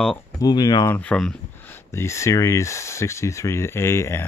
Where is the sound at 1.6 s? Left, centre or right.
Left.